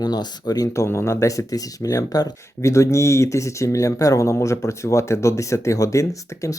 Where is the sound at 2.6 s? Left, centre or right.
Left.